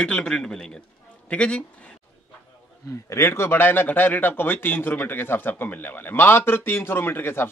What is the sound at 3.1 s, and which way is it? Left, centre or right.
A man's voice, left.